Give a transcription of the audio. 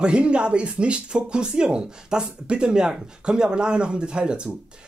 Aber Hingabe ist nicht Fokussierung, das bitte merken, kommen wir aber nachher noch im Detail dazu.